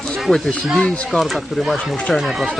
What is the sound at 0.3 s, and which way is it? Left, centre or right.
Speech, centre.